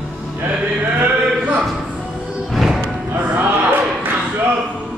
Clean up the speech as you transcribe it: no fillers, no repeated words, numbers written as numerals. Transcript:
Yeah, David. Come on. All right. So.